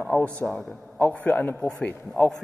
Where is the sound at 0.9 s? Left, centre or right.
Left.